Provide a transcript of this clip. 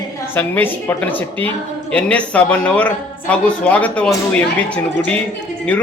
Sangamesh Pattanashetti, NS Sabannavar ಹಾಗೂ ಸ್ವಾಗತವನ್ನು MB Chinagudi.